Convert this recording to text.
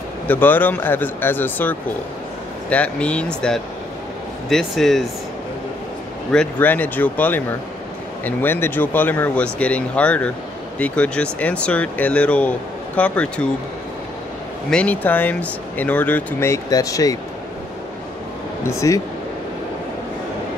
The bottom has a circle. That means that this is red granite geopolymer, and when the geopolymer was getting harder, they could just insert a little copper tube many times in order to make that shape. You see?